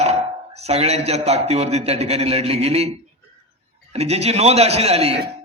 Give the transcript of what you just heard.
सगळ्यांच्या ताकदीवरती त्या ठिकाणी लढली गेली आणि जिची नोंद अशी झाली.